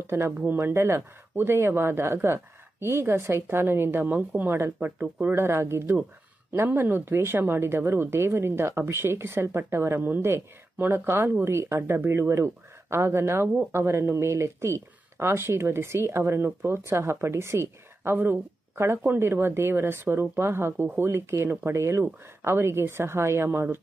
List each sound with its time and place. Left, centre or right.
0.0 s speech: right